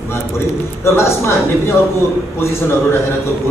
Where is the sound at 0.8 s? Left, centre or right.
Left.